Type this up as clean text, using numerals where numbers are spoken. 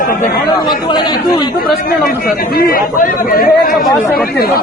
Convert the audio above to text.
ಇದು ಪ್ರಶ್ನೆ ನಮ್ದು ಸರ್. ಈ ಭಾಷೆ.